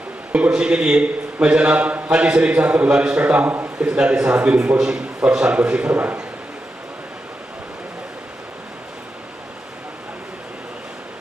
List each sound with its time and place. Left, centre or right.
0.5 s a man's voice: centre
3.9 s a man's voice: centre
4.7 s a man's voice: centre